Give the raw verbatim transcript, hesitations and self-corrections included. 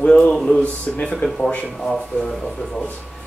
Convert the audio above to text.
Will lose significant portion of the, of the votes.